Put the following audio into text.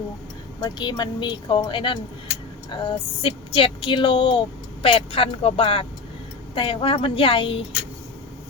เมื่อกี้มันมีของไอ้นั่น17 กิโล8,000 กว่าบาท แต่ว่ามันใหญ่